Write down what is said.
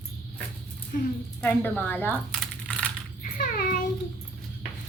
രണ്ട് മാല.